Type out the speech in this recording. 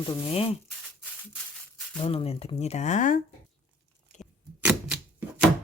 냉동에 넣어놓으면 됩니다.